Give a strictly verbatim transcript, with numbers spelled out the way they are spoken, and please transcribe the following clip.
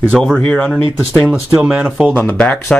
is over here underneath the stainless steel manifold on the back side.